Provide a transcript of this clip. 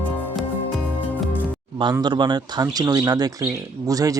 বান্দরবানের থানচি নদী না দেখলে বোঝাই।